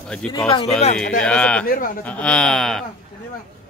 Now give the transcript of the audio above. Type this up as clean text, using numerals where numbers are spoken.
Baju kaos Bali ya. Ada souvenir, Bang, ada souvenir, Bang. Ini, Bang.